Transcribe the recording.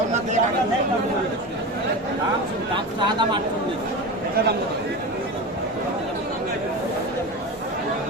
দাম চা দাম 48। এটা দাম কত?